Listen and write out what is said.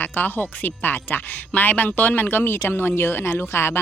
ก็60 บาทจ้ะไม้บางต้นมันก็มีจำนวนเยอะนะลูกค้า